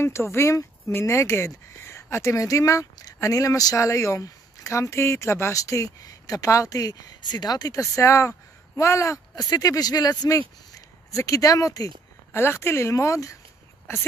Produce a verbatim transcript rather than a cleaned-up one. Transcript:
טובים מנגד. אתם יודעים מה? אני למשל היום קמתי, התלבשתי, התאפרתי, סידרתי את השיער, וואלה, עשיתי בשביל עצמי. זה קידם אותי. הלכתי ללמוד, עשיתי.